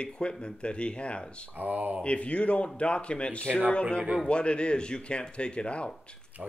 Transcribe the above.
Equipment that he has. Oh. If you don't document You cannot bring it serial number, in. What it is, you can't take it out. Oh.